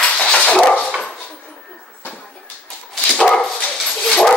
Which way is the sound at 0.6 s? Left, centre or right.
Left.